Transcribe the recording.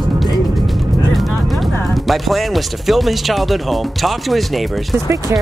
Daily. I did not know that. My plan was to film his childhood home, talk to his neighbors, Just be careful.